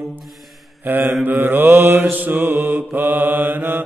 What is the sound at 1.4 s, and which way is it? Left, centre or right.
Mantra, right.